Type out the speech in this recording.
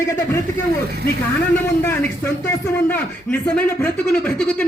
కదా బ్రతికేవు. నీకు ఆనందం ఉందా? నీకు సంతోషం ఉందా? నిజమైన బ్రతుకును బ్రతుకుతున్నా.